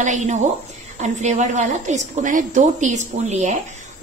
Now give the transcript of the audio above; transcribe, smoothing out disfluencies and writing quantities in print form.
वाला इनो हो, अनफ्लेवर्ड वाला, तो इसको मैंने 2 टीस्पून लिया है।